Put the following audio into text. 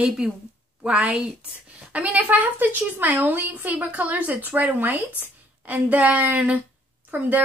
Maybe white. I mean, if I have to choose my only favorite colors, it's red and white. And then from there,